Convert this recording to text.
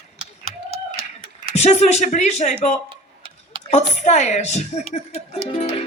Przesuń się bliżej, bo odstajesz.